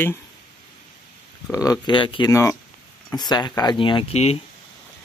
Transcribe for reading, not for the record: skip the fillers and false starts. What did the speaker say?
Coloquei aqui no cercadinho aqui.